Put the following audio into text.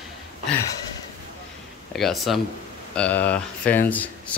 I got some fans.